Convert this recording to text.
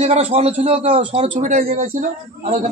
জায়গাটা শোয়ানো ছিল, তো শোয়ানোর ছবিটা এই জায়গায় ছিল। আর ওইখানে।